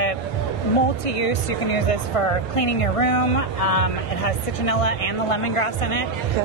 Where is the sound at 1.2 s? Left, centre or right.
Left.